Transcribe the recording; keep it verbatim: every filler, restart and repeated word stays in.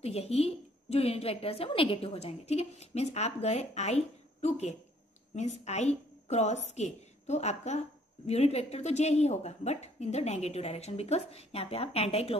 तो यही जो यूनिट वेक्टर्स है वो नेगेटिव हो जाएंगे, ठीक है। मीन्स आप गए I to k, means I cross k, तो आपका यूनिट वेक्टर तो जे ही होगा, but in the negative direction, because यहाँ पे आप एंटी।